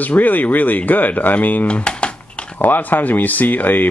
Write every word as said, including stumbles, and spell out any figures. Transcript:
It's really, really good. I mean, a lot of times when you see a